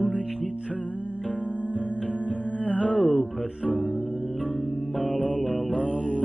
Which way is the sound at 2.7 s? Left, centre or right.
Left.